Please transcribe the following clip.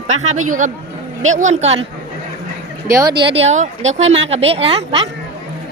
ไปค่ะไปอยู่กับเบ๊อ้วนก่อน เดี๋ยวค่อยมากับเบ๊นะไป